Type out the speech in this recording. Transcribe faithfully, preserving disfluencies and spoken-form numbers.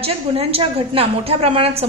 राज्यात गुन्ह्यांच्या घटना मोठ्या प्रमाणात.